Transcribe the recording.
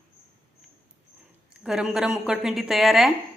गरम गरम उकडपेंडी तयार आहे.